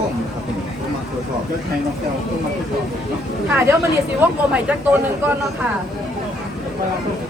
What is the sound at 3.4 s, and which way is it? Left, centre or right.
Speech, centre.